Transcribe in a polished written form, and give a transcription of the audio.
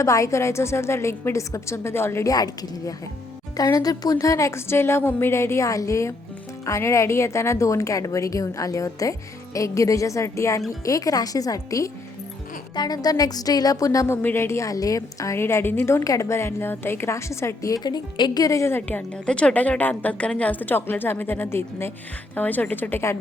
Bye करायचं असेल तर लिंक मी डिस्क्रिप्शनमध्ये ऑलरेडी ॲड केलेली आहे. त्यानंतर पुन्हा नेक्स्ट डेला मम्मी डॅडी आले आणि डॅडी येताना दोन कॅडबरी घेऊन आले होते, एक गिरिजासाठी आणि एक राशीसाठी. त्यानंतर नेक्स्ट डेला पुन्हा मम्मी डॅडी आले आणि डॅडीनी दोन कॅडबरी आणल्या होत्या, एक राशीसाठी एक आणि एक गिरिजासाठी आणल्या होत्या. छोट्या छोट्या आणतात, कारण जास्त चॉकलेट्स आम्ही त्यांना देत नाही, त्यामुळे छोटे छोटे.